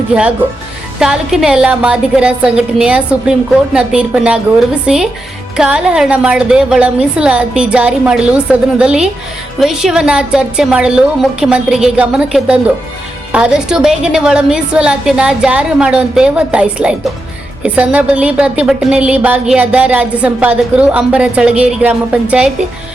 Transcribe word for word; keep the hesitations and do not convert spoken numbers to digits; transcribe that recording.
ಹಾಗೂ ತಾಲೂಕಿನ ಎಲ್ಲ ಮಾದಿಗರ ಸಂಘಟನೆಯ ಸುಪ್ರೀಂ ಕೋರ್ಟ್ನ ತೀರ್ಪನ್ನ ಗೌರವಿಸಿ ಕಾಲಹರಣ ಮಾಡದೆ ಒಳ ಮೀಸಲಾತಿ ಜಾರಿ ಮಾಡಲು ಸದನದಲ್ಲಿ ವಿಷಯವನ್ನ ಚರ್ಚೆ ಮಾಡಲು ಮುಖ್ಯಮಂತ್ರಿಗೆ ಗಮನಕ್ಕೆ ತಂದು ಆದಷ್ಟು ಬೇಗನೆ ಒಳ ಮೀಸಲಾತಿಯನ್ನ ಜಾರಿ ಮಾಡುವಂತೆ ಒತ್ತಾಯಿಸಲಾಯಿತು. ಈ ಸಂದರ್ಭದಲ್ಲಿ ಪ್ರತಿಭಟನೆಯಲ್ಲಿ ಭಾಗಿಯಾದ ರಾಜ್ಯ ಸಂಪಾದಕರು ಅಂಬರ ಚಳಗೇರಿ ಗ್ರಾಮ ಪಂಚಾಯಿತಿ.